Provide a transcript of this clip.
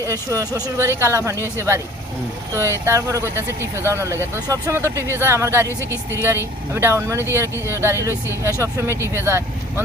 শ্বশুর বাড়ি কালাপানি হয়েছে বাড়ি। তো তারপরে কইতাছে টিপে যাওয়ানোর লাগে। তো সবসময় তো টিপে যায়। আমার গাড়ি হয়েছে কিস্তির গাড়ি, আমি ডাউন মানি দিয়ে গাড়ি লইছি, হ্যাঁ সবসময় টিপে যায়।